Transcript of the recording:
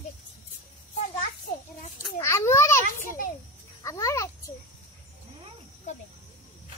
আমিও রাখছি, আমিও রাখছি। কবে?